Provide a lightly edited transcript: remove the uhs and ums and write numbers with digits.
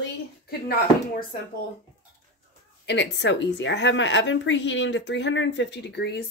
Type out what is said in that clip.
Could not be more simple, and it's so easy. I have my oven preheating to 350 degrees.